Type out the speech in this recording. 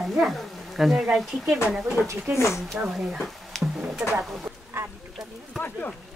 मेरो ठिकै बनाएको, यो ठिकै नै हुन्छ भनेर।